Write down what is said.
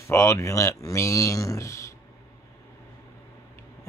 Fraudulent means.